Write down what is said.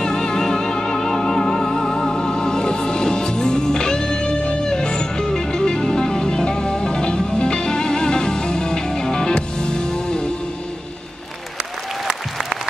If you please.